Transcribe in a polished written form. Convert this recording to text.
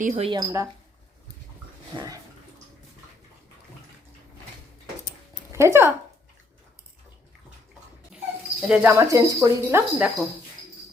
হই আমরা। হ্যাঁ, খেয়েছ? এই যে জামা চেঞ্জ করিয়ে দিলাম, দেখো।